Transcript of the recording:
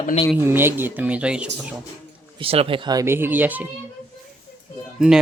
બનાવી મેગી, તમે જોઈ શકો છો. વિશાલભાઈ ખાવા બેસી ગયા છે ને.